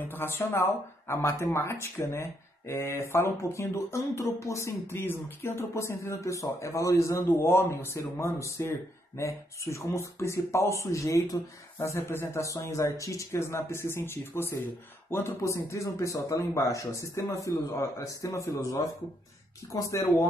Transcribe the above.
Racional, a matemática, né? Fala um pouquinho do antropocentrismo. O que é antropocentrismo, pessoal? É valorizando o homem, o ser humano, o ser, né, como o principal sujeito nas representações artísticas na pesquisa científica. Ou seja, o antropocentrismo, pessoal, está lá embaixo, ó, sistema filosófico que considera o